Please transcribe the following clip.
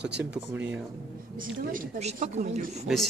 Entretien un peu comme les. Je sais pas comment ils le font. Mais